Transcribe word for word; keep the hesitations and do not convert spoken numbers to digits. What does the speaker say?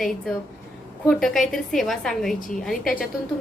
द्यायचं, खोटं काहीतरी सेवा सांगायची आणि त्याच्यातून.